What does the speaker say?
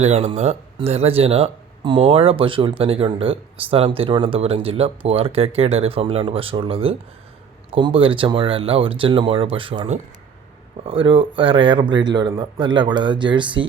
കാണുന്ന നിറജന മോഴ പശു വിൽപ്പനയ്ക്കുണ്ട്. സ്ഥലം തിരുവനന്തപുരം ജില്ല, പൂവാർ KK diary ഫാമിലാണ് പശു ഉള്ളത്. കൊമ്പ് കരിച്ച മോഴയല്ല, ഒറിജിനൽ മോഴ പശുവാണ്. ഒരു റെയർ ബ്രീഡിൽ വരുന്ന നല്ല ക്വാളിറ്റി, അതായത് ജേഴ്സി.